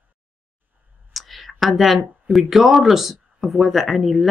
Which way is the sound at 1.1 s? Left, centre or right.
Centre.